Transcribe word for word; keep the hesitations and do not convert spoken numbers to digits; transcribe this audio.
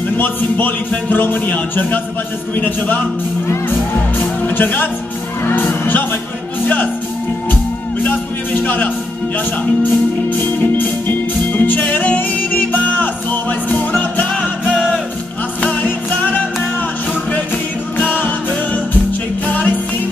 În mod simbolic pentru România. Încercați să faceți cu mine ceva? Încercați? Așa, mai cu entuziasm. Uitați cum e mișcarea. E așa. Îmi cere inima s-o mai spun o dată, asta e țara mea, jur că e minunată. Cei care simt